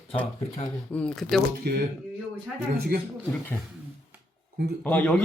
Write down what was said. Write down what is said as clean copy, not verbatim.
자, 그렇게 하게. 그때 어떻게 이런 식이야? 이렇게. 공격. 여기.